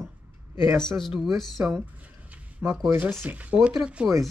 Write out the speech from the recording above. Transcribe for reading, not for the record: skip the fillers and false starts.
Essas duas são uma coisa assim. Outra coisa.